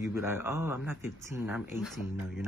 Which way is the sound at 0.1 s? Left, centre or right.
Centre.